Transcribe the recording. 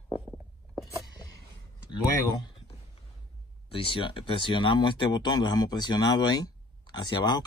Luego presionamos este botón, lo dejamos presionado ahí hacia abajo.